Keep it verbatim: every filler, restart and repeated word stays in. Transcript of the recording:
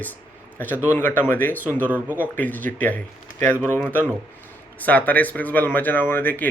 अशा दोन गटामध्ये सुंदर उर्फ कॉकटेलची चिठ्ठी आहे. त्याचबरोबर मित्रांनो, सातारा एक्सप्रेस बलमाच्या नावाने देखील.